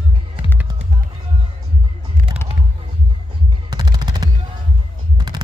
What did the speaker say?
(no speech)